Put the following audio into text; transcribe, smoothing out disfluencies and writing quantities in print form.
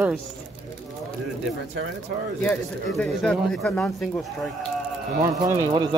First. Is it a different Tyranitar? Or is Yeah, it just it's a non-single strike. And more importantly, what is that?